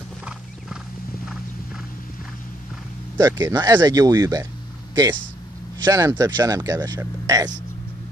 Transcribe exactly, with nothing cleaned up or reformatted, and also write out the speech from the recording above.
Töké. Na ez egy jó Uber. Kész. Se nem több, se nem kevesebb. Ez.